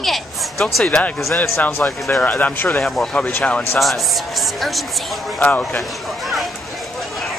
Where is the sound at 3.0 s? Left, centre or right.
Centre.